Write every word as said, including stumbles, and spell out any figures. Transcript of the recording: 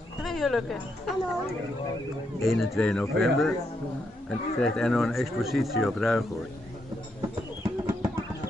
Twee gelukken. één en twee november en krijgt Enno een expositie op Ruigoord.